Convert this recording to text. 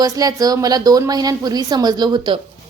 असल्याचं मला 2 महिन्यांपूर्वी समजलं होतं.